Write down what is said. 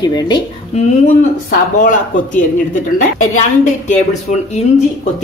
വേണ്ടി 3 സബോള കൊത്തി അരിഞ്ഞെടുത്തിട്ടുണ്ട്. 2 ടേബിൾ സ്പൂൺ ഇഞ്ചി കൊത്തി.